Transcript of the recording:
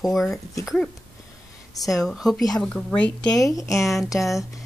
For the group. So hope you have a great day, and